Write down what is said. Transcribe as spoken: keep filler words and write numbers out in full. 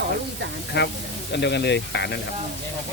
ลูกอีสาน ครับอันเดียวกันเลยสารนั่นครับ